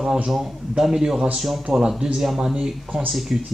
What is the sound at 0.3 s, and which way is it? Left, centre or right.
Speech, centre.